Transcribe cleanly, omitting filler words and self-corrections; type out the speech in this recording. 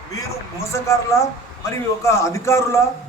మీరు మోసకారులా మరి ఒక అధికారులా?